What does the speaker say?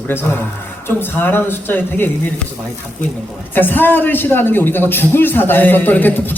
그래서 좀 4라는 숫자에 되게 의미를 계속 많이 담고 있는 것 같아요. 그러니까 사를 싫어하는 게 우리가 죽을 사다 해서 또 이렇게 또.